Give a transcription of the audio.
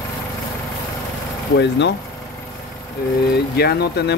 Pues no, ya no tenemos.